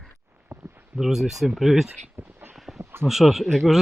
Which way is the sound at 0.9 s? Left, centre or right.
Centre.